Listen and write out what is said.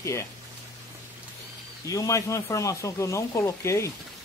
Que é. E mais uma informação que eu não coloquei.